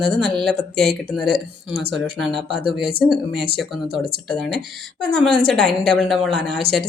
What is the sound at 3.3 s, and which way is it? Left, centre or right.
Speech, right.